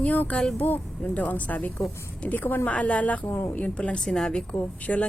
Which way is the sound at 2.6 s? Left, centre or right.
Left.